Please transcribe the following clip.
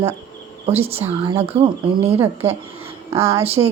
ഒരു ചാണകവും വെണ്ണീരൊക്കെ.